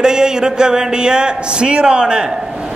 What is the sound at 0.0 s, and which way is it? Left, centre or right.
A man's voice, right.